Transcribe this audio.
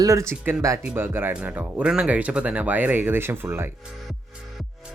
നല്ലൊരു chicken ബാറ്റി burger ആയിരുന്നു കേട്ടോ. ഒരെണ്ണം കഴിച്ചപ്പോൾ തന്നെ വയറ് ഏകദേശം ഫുള്ളായി.